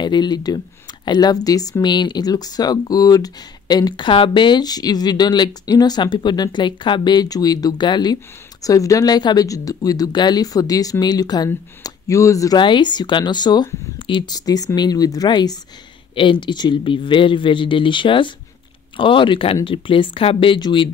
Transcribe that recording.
I really do. I love this meal. It looks so good. And cabbage, if you don't like, you know, some people don't like cabbage with ugali. So if you don't like cabbage with ugali, for this meal you can use rice. You can also eat this meal with rice and it will be very, very delicious. Or you can replace cabbage with